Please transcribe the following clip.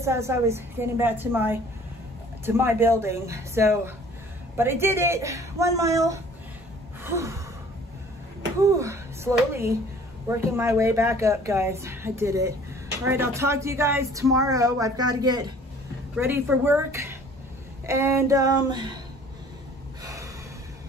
As I was getting back to my building. So, but I did it, 1 mile. Whew. Whew. Slowly working my way back up, guys. I did it. All right, I'll talk to you guys tomorrow. I've got to get ready for work, and